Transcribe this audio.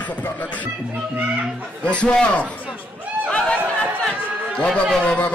Bonsoir.